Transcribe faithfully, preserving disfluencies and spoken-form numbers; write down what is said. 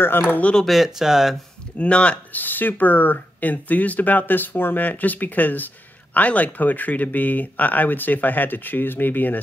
I'm a little bit uh, not super enthused about this format, just because I like poetry to be, I, I would say if I had to choose, maybe in a